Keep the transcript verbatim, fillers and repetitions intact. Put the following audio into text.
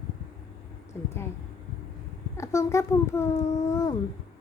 สนใจ อะภูมิครับภูมิภูมิ